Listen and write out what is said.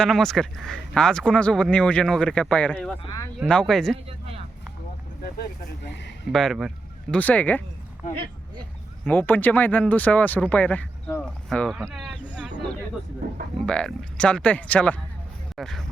नमस्कार. आज कुणासोबत नियोजन वगैरे काय पायरा? नाव काय याचं? बर बर, दुसरं आहे का? ओपनच्या मैदान दुसरा वासरू पायरा. हो हो, बर, चालतंय, चला.